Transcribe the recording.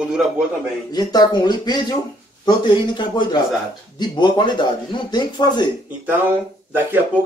Gordura boa também. A gente tá com lipídio, proteína e carboidrato. Exato. De boa qualidade. Não tem o que fazer. Então, daqui a pouco.